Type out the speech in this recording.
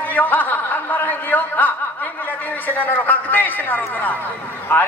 गियो, हाँ, हाँ। खानबारा गियो। हाँ। ती मिले ती विषय ना रो, काकते विषय ना रो जरा। अरे।